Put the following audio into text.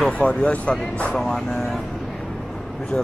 سوخاریاش 120 تومنه.